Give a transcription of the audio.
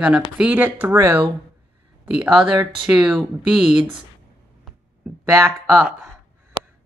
Going to feed it through the other two beads back up.